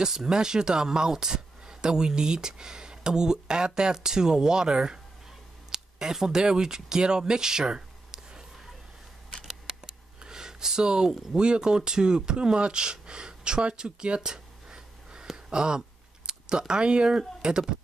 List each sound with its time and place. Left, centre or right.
0.0 s speech: centre
5.7 s a sound: centre
6.1 s speech: centre
9.7 s speech: centre
14.2 s a sound: centre
16.3 s speech: centre